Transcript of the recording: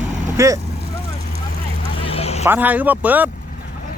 โอเค ฝาท้ายคือบ่เปิด